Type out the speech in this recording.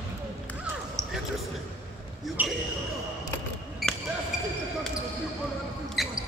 Interesting. You can't. That's the secret country where people are.